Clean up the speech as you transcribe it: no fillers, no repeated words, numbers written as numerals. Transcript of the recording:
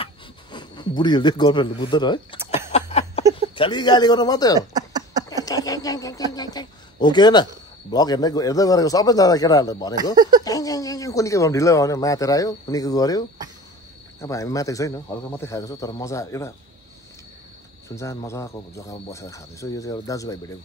बुढीहरूले गर्लफ्रेन्डले बुझ्दैन है, खालि गाली गर्नु मात्रै हो। हो कि होइन? भ्लग हेर्दै हेर्दै गरेको सबैजना केटाहरूले भनेको कुनै के भन्नु ढिलो भयो भने मातेर आयो, कुनै के गर्यो। अब हामी मातेको छैन, हल्का मात्रै खाएको छौँ, तर मजा एउटा सुनसान मजाको जग्गामा बसेर खाँदैछु। यो चाहिँ एउटा दाजुभाइ भेटेको।